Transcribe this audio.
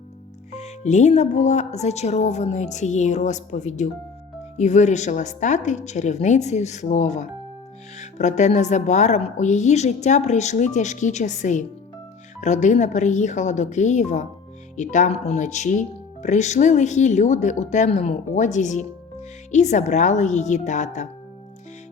Ліна була зачарованою цією розповіддю і вирішила стати чарівницею слова. Проте незабаром у її життя прийшли тяжкі часи. Родина переїхала до Києва, і там уночі прийшли лихі люди у темному одязі і забрали її тата.